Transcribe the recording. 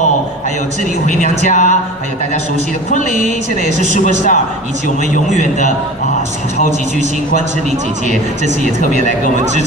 还有志玲回娘家，还有大家熟悉的昆凌，现在也是 super star，以及我们永远的超级巨星关之琳姐姐，这次也特别来给我们支持。